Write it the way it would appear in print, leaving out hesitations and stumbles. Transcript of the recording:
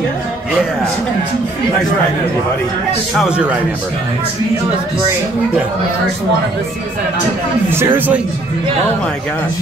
Yeah. Nice riding with you, buddy. How was your ride, Amber? It was great. Yeah. First one of the season. Seriously? Yeah. Oh my gosh.